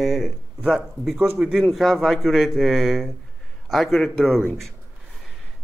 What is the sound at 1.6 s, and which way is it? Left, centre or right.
A man's voice, centre.